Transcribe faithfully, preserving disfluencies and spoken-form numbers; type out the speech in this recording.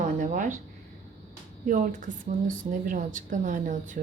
Nane var. Yoğurt kısmının üstüne birazcık da nane atıyorum.